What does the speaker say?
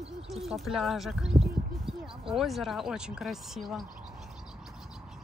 Типа пляжик. Озеро очень красиво.